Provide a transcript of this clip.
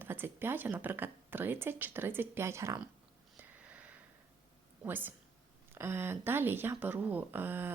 25, а, наприклад, 30 чи 35 грам. Ось. Далі я беру.